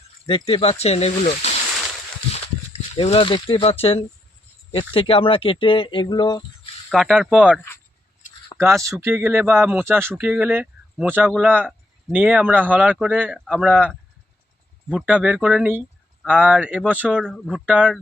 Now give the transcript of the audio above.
দেখতেই পাচ্ছেন এগুলো দেখতেই পাচ্ছেন। এর থেকে আমরা কেটে এগুলো কাটার পর গাছ শুকিয়ে গেলে বা মোচা শুকিয়ে গেলে মোচাগুলা নিয়ে আমরা হলার করে আমরা ভুট্টা বের করে নিই। আর এবছর ভুট্টার।